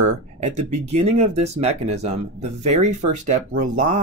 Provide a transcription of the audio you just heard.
At the beginning of this mechanism, the very first step relies